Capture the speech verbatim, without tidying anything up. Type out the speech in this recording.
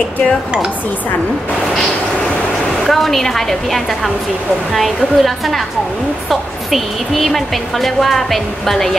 Texture ของสีสัน ก็วันนี้นะคะ เดี๋ยวพี่แอนจะทำสีผมให้ ก็คือลักษณะของสีที่มันเป็นเขาเรียกว่าเป็นบาลาย